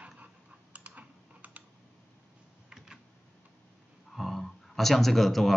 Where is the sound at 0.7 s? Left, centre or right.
Right.